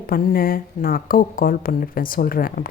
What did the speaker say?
பண்ண, நான் அக்காவுக்கு கால் பண்ணிருப்பேன் சொல்கிறேன்.